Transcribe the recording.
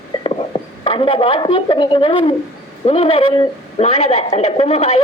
அந்த வாக்கியத்தினையும் இனிவரும் மாணவர் அந்த குமுகாய.